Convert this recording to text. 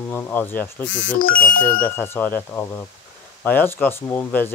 Azyaşlı qızı Cığatel də xəsarət alıb. Ayaz Qasımovun vəziyyəti.